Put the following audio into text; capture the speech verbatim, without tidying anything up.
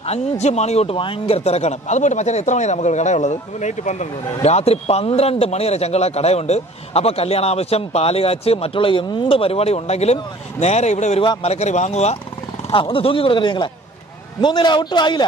അഞ്ച് മണി തൊട്ട് ഭയങ്കര തിരക്കാണ്. അതുപോയിട്ട് മച്ചാൻ എത്ര മണിയാണ് നമുക്ക് കടയുള്ളത്? നൈറ്റ് പന്ത്രണ്ട് മണി. രാത്രി പന്ത്രണ്ട് മണി വരെ ചങ്കള കടയുണ്ട്. അപ്പൊ കല്യാണാവശ്യം, പാലുകാച്ച്, മറ്റുള്ള എന്ത് പരിപാടി ഉണ്ടെങ്കിലും നേരെ ഇവിടെ വരിക, മലക്കറി വാങ്ങുക. ആ ഒന്ന് തൂക്കി കൊടുക്കട്ടെ ഞങ്ങളെ. മൂന്നില ഒട്ടും ആയില്ല.